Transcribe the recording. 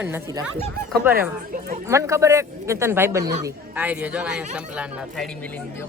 નથી લાગતું. ખબર એમ મને ખબર હે કે તને ભાઈબંધ નથી. આ રહ્યો જો ને અહીંયા સંપલાના થાળી મિલીને ગયો.